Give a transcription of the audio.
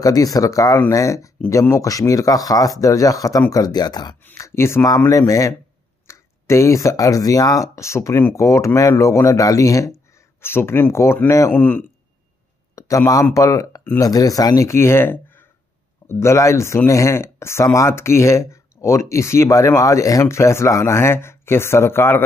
मरकज़ी सरकार ने जम्मू कश्मीर का ख़ास दर्जा ख़त्म कर दिया था। इस मामले में 23 अर्ज़ियाँ सुप्रीम कोर्ट में लोगों ने डाली हैं। सुप्रीम कोर्ट ने उन तमाम पर नज़रसानी की है, दलाइल सुने हैं, समाअत की है और इसी बारे में आज अहम फ़ैसला आना है कि सरकार का।